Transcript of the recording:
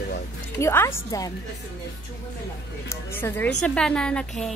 You ask them. So there is a banana cake.